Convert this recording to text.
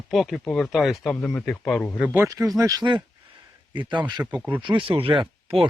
Поки повертаюсь там, де ми тих пару грибочків знайшли, і там ще покручуся вже по.